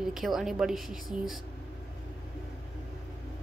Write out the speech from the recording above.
To kill anybody she sees.